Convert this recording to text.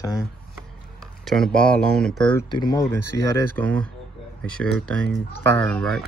Time. Turn the ball on and purge through the motor and see how that's going. Make sure everything firing right.